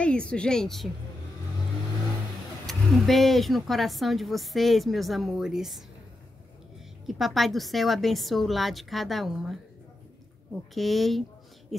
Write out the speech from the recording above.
É isso, gente. Um beijo no coração de vocês, meus amores. Que Papai do Céu abençoe o lar de cada uma. Ok? E